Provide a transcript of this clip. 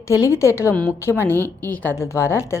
తెలివితేటలు ముఖ్యమని ఈ కథ ద్వారా.